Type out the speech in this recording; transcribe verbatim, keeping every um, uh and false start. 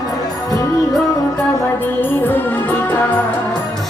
এই হোক আমাদের অঙ্গীকার।